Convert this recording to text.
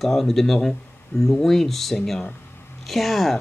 Nous demeurons loin du Seigneur, car